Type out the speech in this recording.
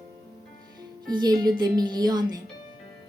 Є люди мільйони.